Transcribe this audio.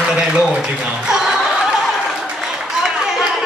จะได้โล่จริงเอา โอเค